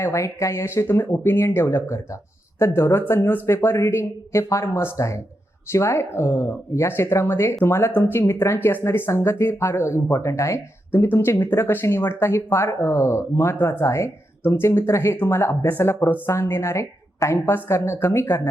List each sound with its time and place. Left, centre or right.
0.0 s speech: left